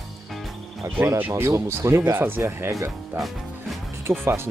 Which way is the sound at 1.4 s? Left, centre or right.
Right.